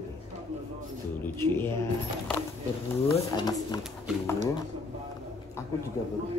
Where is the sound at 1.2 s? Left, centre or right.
Centre.